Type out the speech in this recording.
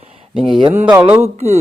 நீங்கள் எந்த அளவுக்கு